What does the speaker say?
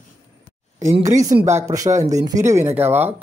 Increase in back pressure in the inferior vena cava